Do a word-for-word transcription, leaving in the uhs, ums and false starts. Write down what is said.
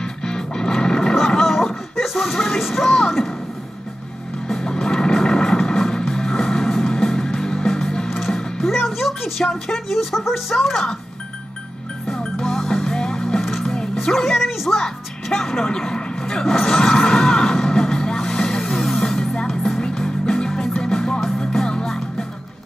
Uh-oh, this one's really strong! Now Yuki-chan can't use her persona! Three enemies left! Counting on you!